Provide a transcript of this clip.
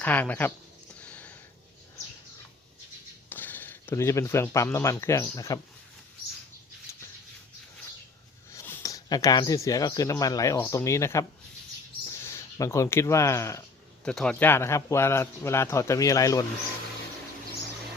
ข้างนะครับ ตัวนี้จะเป็นเฟืองปั๊มน้ำมันเครื่องนะครับ อาการที่เสียก็คือน้ำมันไหลออกตรงนี้นะครับ บางคนคิดว่าจะถอดยากนะครับกลัวเวลาถอดจะมีอะไรหล่น